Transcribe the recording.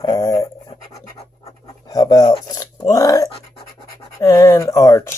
Alright. How about Splat and Arch?